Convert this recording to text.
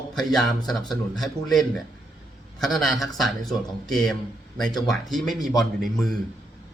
พยายามสนับสนุนให้ผู้เล่นเนี่ย พัฒนาทักษะในส่วนของเกมในจังหวะที่ไม่มีบอลอยู่ในมือ